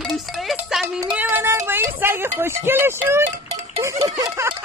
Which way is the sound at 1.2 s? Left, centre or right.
Right.